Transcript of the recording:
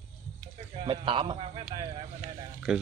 Mét 8 á. Cái.